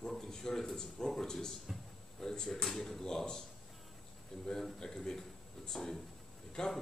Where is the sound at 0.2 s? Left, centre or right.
Centre.